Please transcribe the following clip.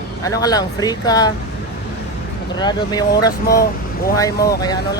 Ano ka lang, free ka. Kontrolado mo yung oras mo, buhay mo, kaya ano.